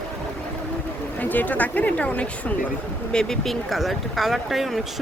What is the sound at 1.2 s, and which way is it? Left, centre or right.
Speech, left.